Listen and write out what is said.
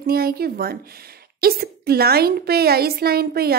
कितनी आएगी? 1। इस लाइन पे या इस लाइन पे या।